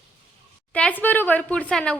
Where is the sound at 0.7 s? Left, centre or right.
Left.